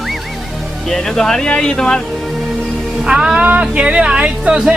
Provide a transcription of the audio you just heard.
કેરીઓ તો હારી આવી છે તમારે. આ કેરી આઈ જ તો છે.